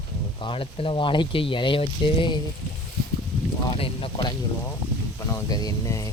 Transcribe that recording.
ஒரு காலத்தில் வாழைக்காய் இலைய வச்சே வாழை என்ன கொலைன்னு சொல்லுவோம். இப்போ நமக்கு அது என்ன?